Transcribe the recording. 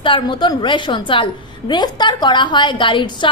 মতন রেশন চাল। গ্রেফতার করা হয় গাড়ির।